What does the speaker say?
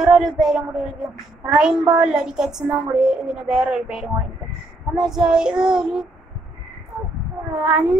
വേറൊരു പേരും കൂടി വിളിക്കും, റെയിൻബോ ലൊരിക്കറ്റ്സ് എന്നും കൂടി ഇതിന് വേറൊരു പേരും കൂടി ഉണ്ട്. എന്ന് വെച്ചാൽ ഇത് ഒരു